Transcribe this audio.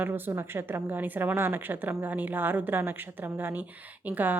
పునర్వసు నక్షత్రం కానీ, శ్రవణ నక్షత్రం కానీ, ఇలా ఆరుద్ర నక్షత్రం కానీ, ఇంకా.